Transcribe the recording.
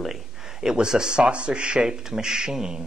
It was a saucer-shaped machine.